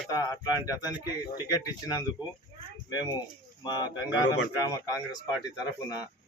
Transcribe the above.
అట్లాంటి అతనికి టికెట్ ఇచ్చినందుకు మేము మా గంగారం గ్రామ కాంగ్రెస్ పార్టీ తరఫున.